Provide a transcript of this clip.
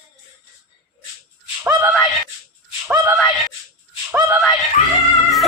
Oh my! Oh my! Oh my!